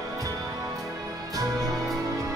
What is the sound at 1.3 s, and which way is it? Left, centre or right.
Music, right.